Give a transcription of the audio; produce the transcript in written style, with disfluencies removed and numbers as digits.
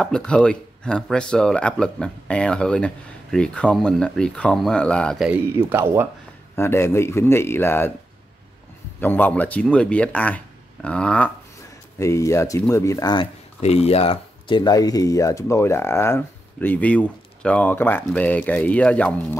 Áp lực hơi ha, pressure là áp lực nè, air là hơi nè, recommend là cái yêu cầu á, đề nghị khuyến nghị là trong vòng là 90 psi đó. Thì 90 psi thì trên đây thì chúng tôi đã review cho các bạn về cái dòng.